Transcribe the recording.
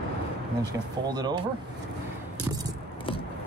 And then just gonna fold it over.